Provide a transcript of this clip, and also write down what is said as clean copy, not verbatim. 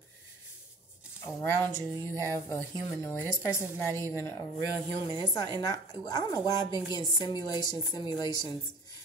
Around you, you have a humanoid. This person's not even a real human. It's not, and I don't know why I've been getting simulations.